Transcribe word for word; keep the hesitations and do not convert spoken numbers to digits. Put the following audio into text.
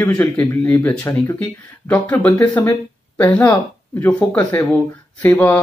Individual के लिए भी अच्छा नहीं, क्योंकि डॉक्टर बनते समय पहला जो फोकस है वो सेवा।